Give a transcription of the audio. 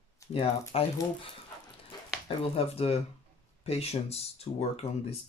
Yeah, I hope I will have the patience to work on this.